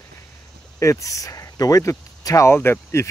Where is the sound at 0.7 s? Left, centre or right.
Left.